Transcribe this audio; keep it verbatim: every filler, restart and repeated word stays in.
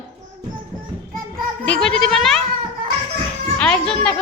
ডিগবাজি দিবা না? আরেকজন দেখো।